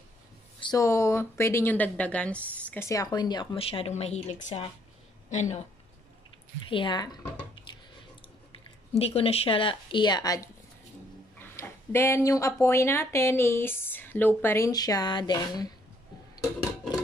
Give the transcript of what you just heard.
So, pwede nyo dagdagan kasi ako hindi ako masyadong mahilig sa ano. Kaya, hindi ko na siya i-add. Then, yung apoy natin is low pa rin siya. Then,